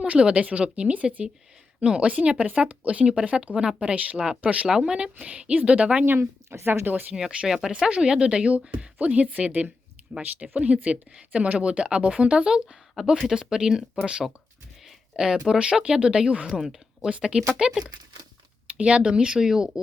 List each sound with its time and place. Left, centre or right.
0.1 s speech: right
6.1 s speech: right
6.8 s speech: right
7.1 s speech: right
7.4 s speech: centre
7.9 s speech: centre
16.6 s speech: centre
17.1 s speech: centre